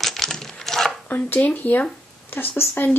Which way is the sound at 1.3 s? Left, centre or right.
Left.